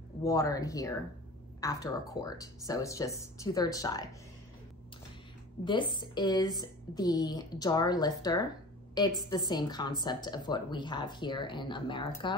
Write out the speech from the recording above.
Water in here after a quart. So it's just 2/3 shy. This is the jar lifter. It's the same concept of what we have here in America.